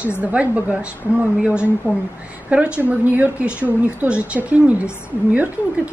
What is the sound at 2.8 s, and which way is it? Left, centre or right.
A woman's voice, right.